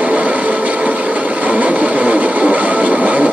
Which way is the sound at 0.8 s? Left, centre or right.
Right.